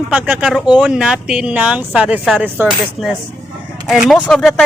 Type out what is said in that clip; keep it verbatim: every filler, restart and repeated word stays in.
Pagkakaroon natin ng sari-sari store business. And most of the time,